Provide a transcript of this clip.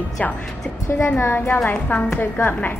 觉。现在呢，要来放这个。